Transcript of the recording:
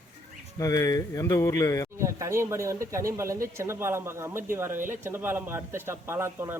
அது எந்த ஊரில்? நீங்கள் கனியம்பாடி வந்து கனியம்பாடிலேருந்து சின்னபாலம்பாக்கம் அம்மத்தி வரவையில் சின்னபாலம்பாக்கம் அடுத்த ஸ்டாப் பாலாத்தோணா.